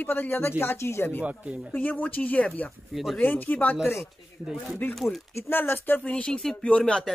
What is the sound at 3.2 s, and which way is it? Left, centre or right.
Speech, left.